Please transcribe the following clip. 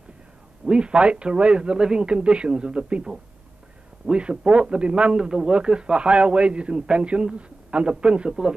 We fight to raise the living conditions of the people. We support the demand of the workers for higher wages and pensions and the principle of